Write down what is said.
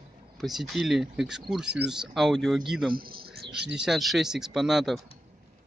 Посетили экскурсию с аудиогидом. 66 экспонатов.